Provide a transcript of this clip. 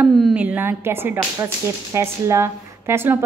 मिलना कैसे डॉक्टर्स के फैसलों।